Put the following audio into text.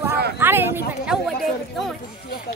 I didn't even know what they was doing.